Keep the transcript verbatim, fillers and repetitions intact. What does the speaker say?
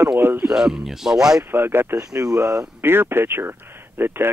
Was um, my wife uh, got this new uh, beer pitcher that uh,